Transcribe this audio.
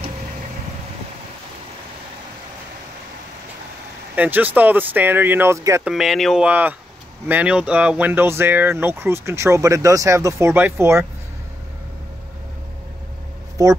And just all the standard, you know, it's got the manual windows there, no cruise control, but it does have the 4x4. 4.